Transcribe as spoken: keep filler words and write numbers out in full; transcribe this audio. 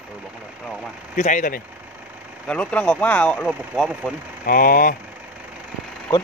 เออบอกเขาแล้วกำลังออกมา อยู่ไสตอนนี้ ก็รถกำลังออกมาเอารถปกปอมาขน อ๋อ